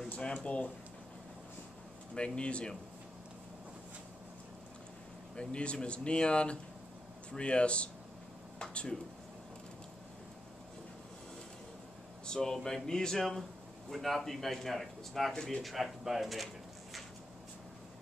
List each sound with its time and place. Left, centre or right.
0.4 s speech: left
2.1 s speech: left
5.3 s speech: left
12.3 s speech: centre
15.6 s speech: centre